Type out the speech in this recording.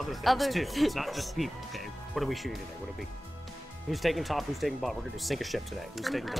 Other things too. It's not just people, okay? What are we shooting today? What are we? Who's taking top? Who's taking bottom? We're going to sink a ship today. Who's taking top?